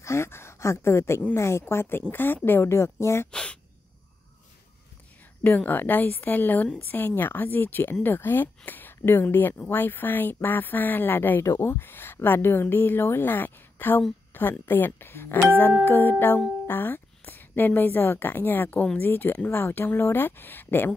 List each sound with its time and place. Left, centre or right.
0.0 s speech: left
3.3 s a sound: centre
5.4 s a woman's voice: left